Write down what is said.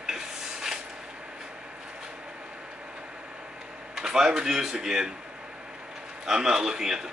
If I ever do this again, I'm not looking at the